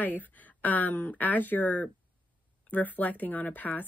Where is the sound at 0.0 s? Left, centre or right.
Left.